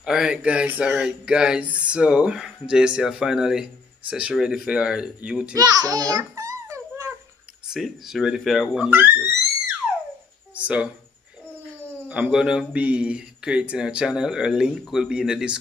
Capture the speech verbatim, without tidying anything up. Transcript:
Alright guys, alright guys, so J C finally says she ready for her YouTube channel. See, she ready for her own YouTube. So I'm gonna be creating her channel. Her link will be in the description.